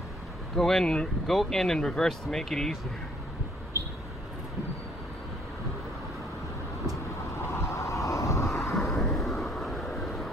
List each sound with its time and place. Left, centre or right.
0.6 s speech: centre
7.3 s vehicle: left
8.7 s vehicle: centre